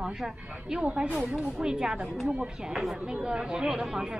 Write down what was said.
防晒，因为我发现我用过贵价的，用过便宜的，那个所有的防晒。